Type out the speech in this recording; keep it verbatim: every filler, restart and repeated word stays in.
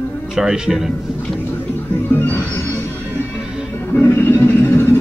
Sorry, Shannon.